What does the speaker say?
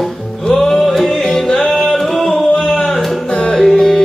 哦伊那鲁湾那。